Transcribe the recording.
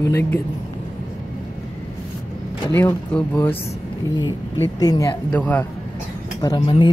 Munagad. Palihog ko, boss, i-plitin niya duha para Manila.